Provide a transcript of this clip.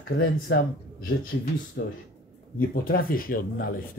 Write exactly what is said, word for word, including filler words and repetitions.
Nakręcam rzeczywistość. Nie potrafię się odnaleźć.